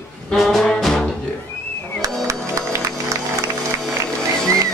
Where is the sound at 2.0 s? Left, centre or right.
Right.